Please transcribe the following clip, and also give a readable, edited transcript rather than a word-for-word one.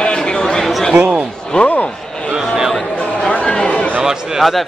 Boom. Boom. Boom, nailed it. Now watch this. How'd that